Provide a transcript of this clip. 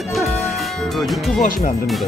그 유튜브 하시면 안 됩니다.